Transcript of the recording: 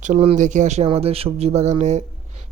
চলুন দেখে আসি আমাদের সবজি বাগানে।